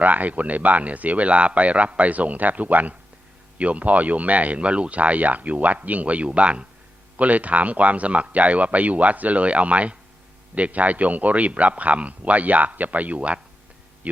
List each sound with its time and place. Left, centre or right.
0.0 s speech: right